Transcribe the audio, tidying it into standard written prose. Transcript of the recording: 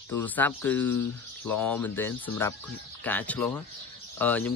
ទូរស័ព្ទគឺល្អមែនទែនសម្រាប់ការឆ្លុះខ្ញុំ។